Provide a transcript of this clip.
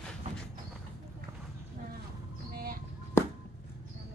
Nào, nè.